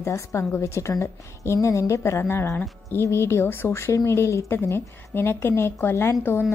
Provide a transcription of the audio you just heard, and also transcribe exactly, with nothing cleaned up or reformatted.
ദാസ് പങ്കുവച്ചിട്ടുണ്ട്. ഇന്ന് നിന്റെ പിറന്നാളാണ്. ഈ വീഡിയോ സോഷ്യൽ മീഡിയയിൽ ഇട്ടതിന് നിനക്കെന്നെ കൊല്ലാൻ തോന്നുന്നു.